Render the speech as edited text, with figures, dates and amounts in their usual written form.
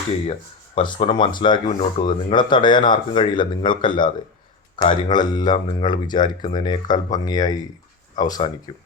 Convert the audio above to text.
ചെയ്യുക, പരസ്പരം മനസ്സിലാക്കി മുന്നോട്ട് പോകുക. നിങ്ങളെ തടയാൻ ആർക്കും കഴിയില്ല, നിങ്ങൾക്കല്ലാതെ. കാര്യങ്ങളെല്ലാം നിങ്ങൾ വിചാരിക്കുന്നതിനേക്കാൾ ഭംഗിയായി അവസാനിക്കും.